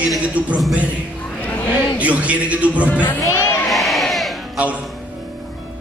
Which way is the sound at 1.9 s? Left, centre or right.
Centre.